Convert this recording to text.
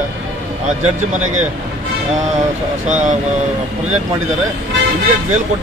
ಆ ಜಡ್ಜ್ ಮನೆಗೆ ಪ್ರೆಸೆಂಟ್ ಮಾಡಿದ್ದಾರೆ. ಇಮಿಡಿಯೇಟ್ ಬೇಲ್ ಕೊಟ್ಟು.